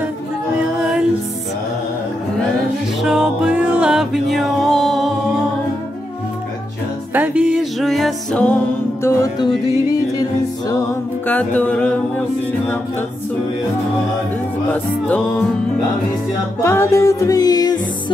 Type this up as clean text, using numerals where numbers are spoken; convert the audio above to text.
Вальс, хорошо было в нем. Как часто вижу я сон, тот удивительный сон, в котором осень нам танцует вальс бостон. Там листья падают вниз.